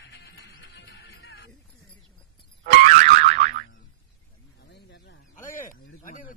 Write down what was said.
அழகு.